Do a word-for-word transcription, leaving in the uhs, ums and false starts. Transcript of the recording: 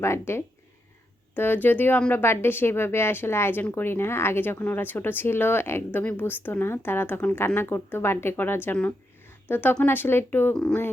Birthday. তো যদিও আমরা বার্থডে সেইভাবে আসলে আয়োজন করি না, আগে যখন ওরা ছোট ছিল একদমই বুঝতো না, তারা তখন কান্না করতো বার্থডে করার জন্য। তো তখন আসলে একটু।